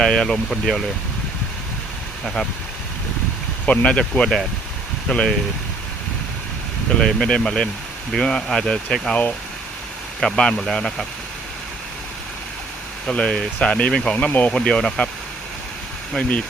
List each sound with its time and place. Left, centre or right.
0.0 s speech: centre
2.2 s speech: centre
3.7 s speech: centre
7.0 s speech: centre
10.2 s speech: centre
13.1 s speech: centre
14.5 s speech: centre